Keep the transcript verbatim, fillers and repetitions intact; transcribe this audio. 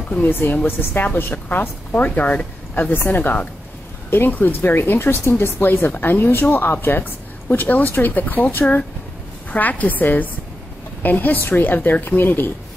Museum was established across the courtyard of the synagogue. It includes very interesting displays of unusual objects which illustrate the culture, practices, and history of their community.